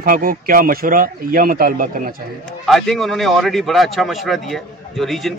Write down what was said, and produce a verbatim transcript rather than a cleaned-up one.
खान को क्या मशवरा या मुतालबा करना चाहेंगे? I think उन्होंने ऑलरेडी बड़ा अच्छा मशवरा दिया है जो रीजन।